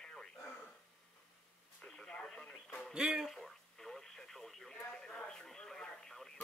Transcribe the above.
Perry. This is your thunderstorm Yeah. for north central Julian and western Snyder County.